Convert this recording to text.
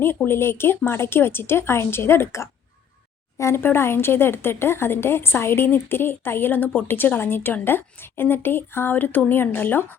ഉള്ളിലേക്ക് മടക്കി വെച്ചിട്ട് അയൺ ചെയ്തെടുക്കുക. ഞാനിപ്പോൾ ഇവിടെ അയൺ ചെയ്തെടുത്തിട്ട് അതിന്റെ സൈഡിൽ നിന്ന് ഇത്തിരി തയ്യലൊന്ന് പൊട്ടിച്ച് കളഞ്ഞിട്ടുണ്ട്. എന്നിട്ട് ആ ഒരു തുണിയുണ്ടല്ലോ,